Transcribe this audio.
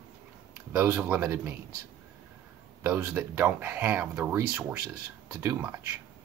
Those of limited means. Those that don't have the resources to do much.